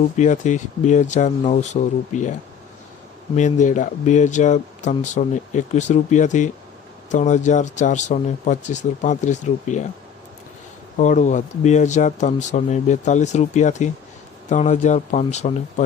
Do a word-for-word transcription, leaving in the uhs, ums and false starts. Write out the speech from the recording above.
રૂપિયાથી બે હજાર નવસો રૂપિયા. મેંદરડા બે હજાર ત્રણસો ને એકવીસ રૂપિયાથી ત્રણ હજાર ચારસો ને પચીસ પાંત્રીસ રૂપિયા. હળવદ બે હજાર ત્રણસો ને બેતાલીસ રૂપિયાથી ત્રણ હજાર પાંચસો ને.